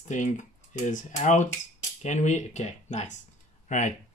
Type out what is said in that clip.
Thing is out. Can we? Okay, nice. All right.